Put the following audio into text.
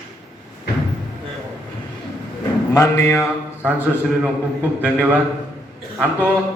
માનનીય સાંસદશ્રીનો ખૂબ ખૂબ ધન્યવાદ. આમ તો.